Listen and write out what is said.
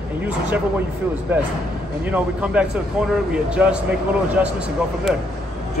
And use whichever one you feel is best. And you know, we come back to the corner, we adjust, make little adjustments, and go from there.